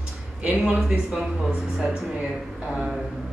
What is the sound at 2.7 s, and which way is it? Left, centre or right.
Speech, centre.